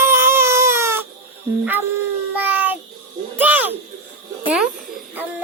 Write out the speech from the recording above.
ഏ?